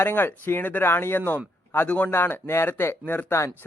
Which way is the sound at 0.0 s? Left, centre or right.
Left.